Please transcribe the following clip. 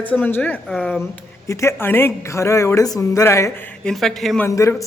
म्हणजे इथे अनेक घरं एवढे सुंदर आहे. इनफॅक्ट हे मंदिर.